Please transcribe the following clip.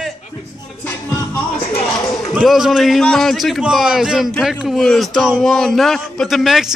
Blows wanna eat my chicken bars and Peckerwoods don't want none, but the Mexican.